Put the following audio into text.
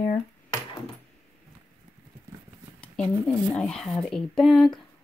And then I have a bag.